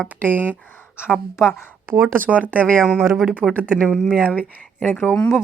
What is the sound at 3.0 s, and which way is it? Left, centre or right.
Speech, centre.